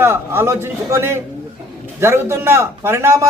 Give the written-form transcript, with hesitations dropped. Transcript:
ఆలోచించుకొని జరుగుతున్న పరిణామాలు.